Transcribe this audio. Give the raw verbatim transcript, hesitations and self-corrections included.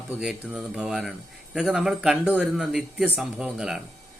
കയറ്റുന്നതും ഭഗവാനാണ്. ഇതൊക്കെ നമ്മൾ കണ്ടുവരുന്ന നിത്യസംഭവങ്ങളാണ്.